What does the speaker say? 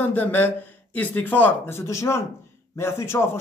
Tënde me istigfar. Nëse dëshiron me ja thy qafën.